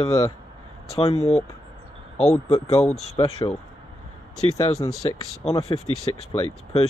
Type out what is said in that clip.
Of a Timewarp Old But Gold Special 2006 on a 56 plate Peugeot.